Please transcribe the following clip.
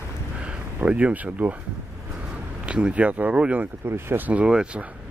Пройдемся до кинотеатра «Родина», который сейчас называется